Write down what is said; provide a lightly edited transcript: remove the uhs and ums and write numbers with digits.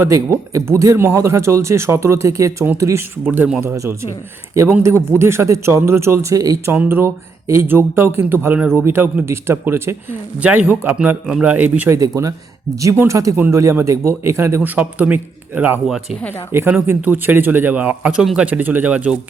দেখব বুধের মহাদশা চলছে 17 থেকে 34 বুধের মহাদশা চলছে, এবং দেখব বুধের সাথে চন্দ্র চলছে। এই চন্দ্র এই যোগটাও কিন্তু ভালো না, রবিটাও কিন্তু ডিস্টার্ব করেছে। যাই হোক, আপনার আমরা এই বিষয়ে দেখব না। জীবনসাথী কুণ্ডলী আমরা দেখব। এখানে দেখুন সপ্তমী রাহু আছে, এখানেও কিন্তু ছেড়ে চলে যাওয়া, আচমকা ছেড়ে চলে যাওয়া যোগ।